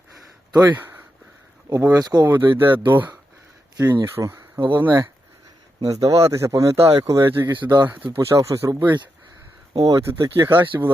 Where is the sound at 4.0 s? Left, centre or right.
Right.